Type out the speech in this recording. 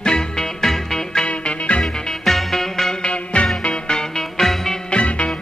(no speech)